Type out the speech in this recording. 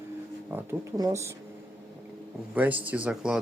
А тут у нас в Бесті закладено.